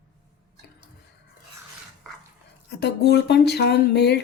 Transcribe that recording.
आता गूळ पण छान मेल्ट.